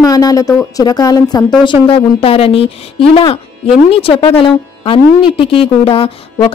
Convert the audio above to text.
మానాలతో చిరకాలం సంతోషంగా ఉంటారని, ఇలా ఎన్ని చెప్పగలం. అన్నిటికీ కూడా ఒక